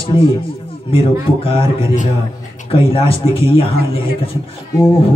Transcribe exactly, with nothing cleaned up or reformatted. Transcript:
मेरो पुकार गरेर कैलाशदेखि यहाँ ल्याएका छन्। ओहो।